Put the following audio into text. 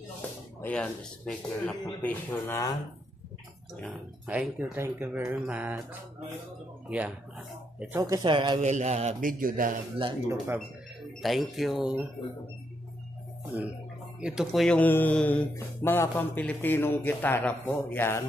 Ayan, speaker na professional. Ayan. Thank you, thank you very much. Yeah. It's okay, sir. I will video the vlog. No problem. Thank you. Ito po yung mga pampilipinong gitara po. Yan.